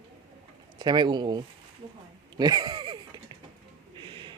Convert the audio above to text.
ใช่ไหมอุงอุง ลูกหอย